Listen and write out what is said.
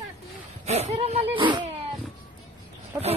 Pero maliliit.